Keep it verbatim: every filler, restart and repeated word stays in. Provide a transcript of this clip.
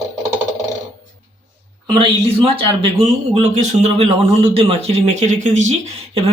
আমরা ইলিশ মাছ আর বেগুনগুলোকে সুন্দরভাবে লবণ হলুদ দিয়ে মাখিয়ে মেখে রেখে দিয়েছি। এভাবে।